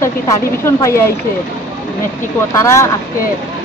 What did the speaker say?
কি third division পাইয়া আইছে মেট্রিকও, তারা আজকে।